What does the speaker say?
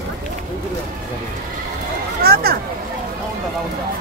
나왔다. 나온다, 나온다.